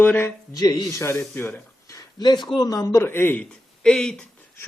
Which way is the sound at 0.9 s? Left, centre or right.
Left.